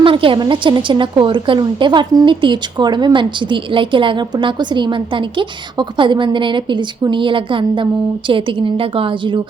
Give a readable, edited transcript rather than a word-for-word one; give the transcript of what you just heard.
మనకి ఏమన్నా చిన్న చిన్న కోరికలు ఉంటే వాటిని తీర్చుకోవడమే మంచిది. లైక్ ఇలాగ ఇప్పుడు నాకు శ్రీమంతానికి ఒక 10 మందినైనా పిలుచుకుని ఇలా గంధము, చేతికి నిండా గాజులు.